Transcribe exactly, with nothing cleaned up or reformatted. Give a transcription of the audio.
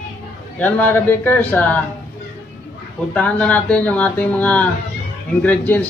Yan mga kabakers, ah, puntahan na natin yung ating mga ingredients.